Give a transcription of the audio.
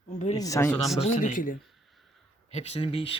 Böyle mi? Ortadan bölsene. Bunu dökelim. Hepsinin bir